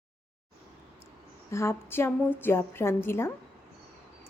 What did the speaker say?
Half চামচ জাফরান দিলাম।